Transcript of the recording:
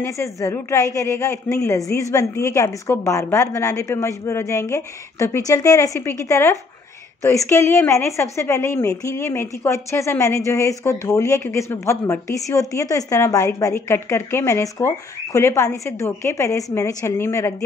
से ज़रूर ट्राई करिएगा, इतनी लजीज बनती है कि आप इसको बार बार बनाने पे मजबूर हो जाएंगे। तो फिर चलते हैं रेसिपी की तरफ। तो इसके लिए मैंने सबसे पहले ही मेथी ली। मेथी को अच्छा सा मैंने जो है इसको धो लिया क्योंकि इसमें बहुत मट्टी सी होती है। तो इस तरह बारीक बारीक कट करके मैंने इसको खुले पानी से धो के पहले इस मैंने छलनी में रख दिया।